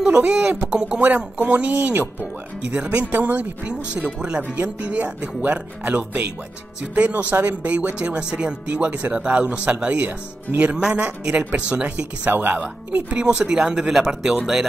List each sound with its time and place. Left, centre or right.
0.0 s speech: centre
1.0 s speech: right
7.4 s speech: right
12.3 s speech: right
13.1 s speech: centre